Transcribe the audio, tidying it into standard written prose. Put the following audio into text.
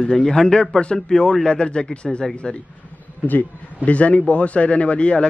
मिल जाएंगी। 100% pure leather jackets हैं सारी की सारी जी। डिज़ाइनिंग बहुत सारी रहने वाली है, अलग।